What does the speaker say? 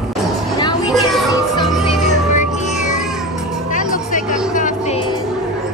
Now we can see something over here. That looks like a coffin.